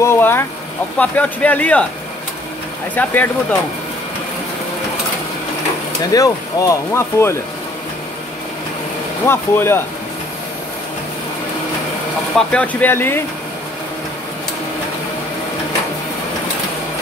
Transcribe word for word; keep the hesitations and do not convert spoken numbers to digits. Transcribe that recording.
O ar. Ó, o papel tiver ali, ó. Aí você aperta o botão. Entendeu? Ó, uma folha. Uma folha, ó. Ó, o papel tiver ali.